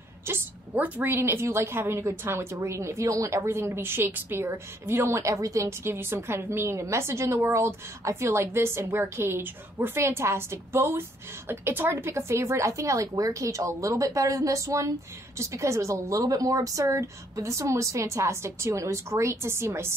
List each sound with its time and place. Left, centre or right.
0.3 s a woman's voice: right
0.7 s a woman's voice: right
1.1 s a woman's voice: right
5.9 s a woman's voice: right